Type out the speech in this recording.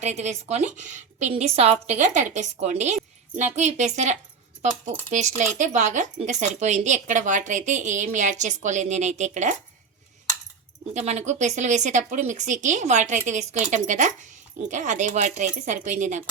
అయితే వేసుకొని పిండి సాఫ్ట్గా తడిపేసుకోండి. నాకు ఈ పెసర పప్పు పేస్ట్లో అయితే బాగా ఇంకా సరిపోయింది. ఎక్కడ వాటర్ అయితే ఏమి యాడ్ చేసుకోలేదు నేనైతే ఇక్కడ. ఇంకా మనకు పెసలు వేసేటప్పుడు మిక్సీకి వాటర్ అయితే వేసుకుంటాం కదా, ఇంకా అదే వాటర్ అయితే సరిపోయింది నాకు.